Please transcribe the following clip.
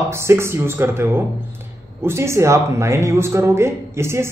आप 6 यूज करते हो उसी से आप 9 यूज करोगे, इसी।